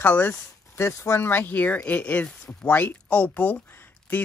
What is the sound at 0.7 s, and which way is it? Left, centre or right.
Speech, left.